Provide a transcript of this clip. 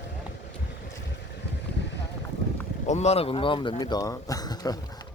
엄마는 건강하면 됩니다.